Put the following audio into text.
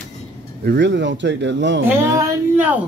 It really don't take that long, man. Hell no.